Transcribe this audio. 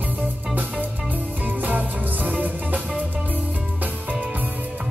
Things that you said.